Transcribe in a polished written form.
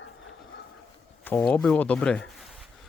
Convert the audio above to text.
To było dobre.